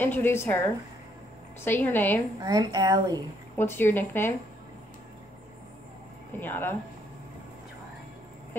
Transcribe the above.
Introduce her. Say your name. I'm Allie. What's your nickname? Pinata.